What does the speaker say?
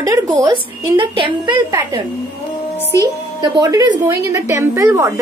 Border goes in the temple pattern. See, the border is going in the temple border.